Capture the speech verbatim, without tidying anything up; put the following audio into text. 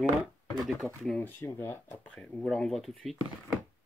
Loin, le décor plus loin aussi, on verra après. Ou alors on voit tout de suite.